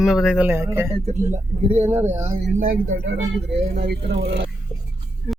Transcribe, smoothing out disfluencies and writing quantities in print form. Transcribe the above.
ಬತ್ತೈತಲ್ಲ ಯಾಕೆ? ಆಯ್ತಿರ್ಲಿಲ್ಲ. ಗಿರಿ ಏನಾರ ಹೆಣ್ಣಾಗಿ ದೊಡ್ಡವರಾಗಿದ್ರೆ ನಾವ್ ಈ ತರ.